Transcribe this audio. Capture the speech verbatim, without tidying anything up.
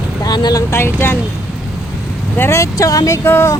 Daan na lang tayo dyan. Derecho, amigo.